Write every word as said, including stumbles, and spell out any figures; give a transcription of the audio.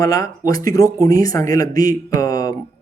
मला वसतिगृह कोणीही सांगेल, अगदी.